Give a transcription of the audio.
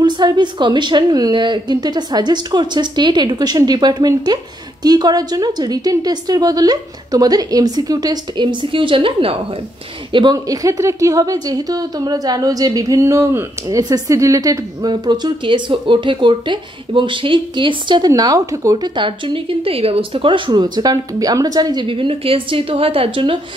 School service commission কিন্তু এটা suggest করছে স্টেট এডুকেশন ডিপার্টমেন্টকে কি করার জন্য, যে রিটেন টেস্টের বদলে তোমাদের MCQ test, MCQ যেন নেওয়া হয়। এবং এক্ষেত্রে কি হবে, যেহেতু তোমরা জানো যে বিভিন্ন এসএসসি রিলেটেড প্রচুর কেস ওঠে কোর্টে, এবং সেই কেস যাতে না ওঠে কোর্টে তার জন্যই কিন্তু এই ব্যবস্থা করা শুরু হচ্ছে। কারণ আমরা জানি যে বিভিন্ন কেস যেহেতু হয় তার জন্য